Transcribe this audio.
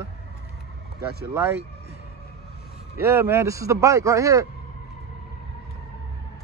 Got your light. Yeah, man, this is the bike right here.